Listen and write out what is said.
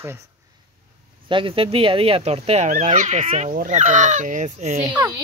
Pues, o sea que usted día a día tortea, ¿verdad? Y pues se ahorra por lo que es. Sí.